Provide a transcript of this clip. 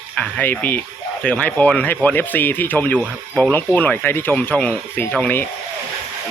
อ่ะให้พี่เสริมให้พร FC ที่ชมอยู่บอกหลวงปู่หน่อยใครที่ชมช่องสี่ช่องนี้